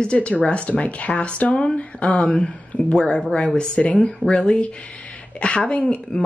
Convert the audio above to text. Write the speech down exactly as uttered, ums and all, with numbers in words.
Used it to rest my cast on um, wherever I was sitting, really. Having